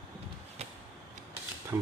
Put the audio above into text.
ทำ